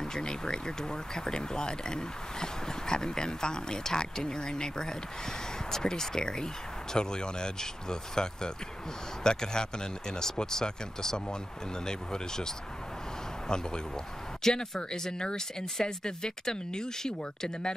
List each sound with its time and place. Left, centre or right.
0.0 s speech: left
14.4 s speech: centre